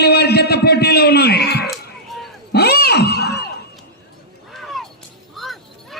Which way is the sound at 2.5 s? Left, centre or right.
Left.